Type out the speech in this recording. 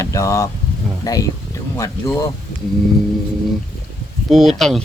ดอก ได้ทุกงวดอยู่ ปู่ตั้ง